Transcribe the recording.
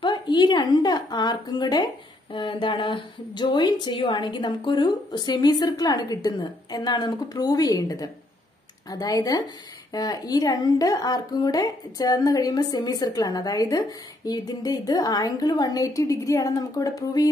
അപ്പൊ ഈ രണ്ട് ആർക്കും കൂടെ എന്താണ് ജോയിൻ ചെയ്യുവാണെങ്കിൽ നമുക്കൊരു സെമി സർക്കിളാണ് കിട്ടുന്നത് എന്നാണ് നമുക്ക് പ്രൂവ് ചെയ്യേണ്ടത്. അതായത് ഈ രണ്ട് ആർക്കും കൂടെ ചേർന്ന് കഴിയുമ്പോൾ സെമി സർക്കിളാണ്. അതായത് ഇതിന്റെ ഇത് ആംഗിൾ 180 ഡിഗ്രി ആണ് നമുക്കിവിടെ പ്രൂവ്.